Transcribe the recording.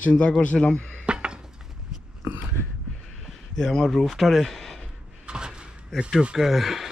চিন্তা করছিলাম যে আমার রুফটারে একটু।